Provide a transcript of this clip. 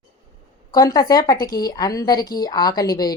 కొంతసేపటికి అందరికీ ఆకలి.